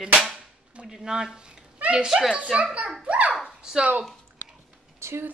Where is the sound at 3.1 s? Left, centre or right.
Right.